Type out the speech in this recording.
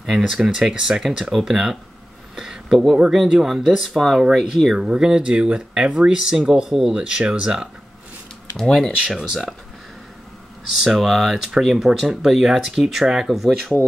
And it's going to take a second to open up. But what we're going to do on this file right here, we're going to do with every single hole that shows up, when it shows up. So it's pretty important, but you have to keep track of which hole